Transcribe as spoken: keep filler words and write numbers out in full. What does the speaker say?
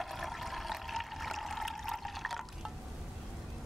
(no speech)